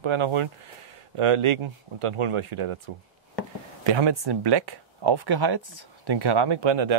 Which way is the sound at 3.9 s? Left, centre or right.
Right.